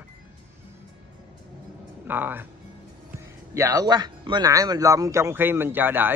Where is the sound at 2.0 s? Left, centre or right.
Centre.